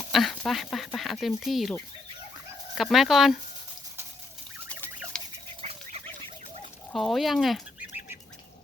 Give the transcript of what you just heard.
อ่ะไปไปไปเอาเต็มที่ลูก กลับมาก่อน พอยังไง